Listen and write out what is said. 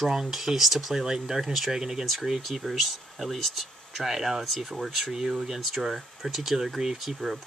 Strong case to play Light and Darkness Dragon against Gravekeepers. At least try it out, see if it works for you against your particular Gravekeeper.